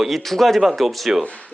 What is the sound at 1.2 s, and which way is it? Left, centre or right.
Speech, left.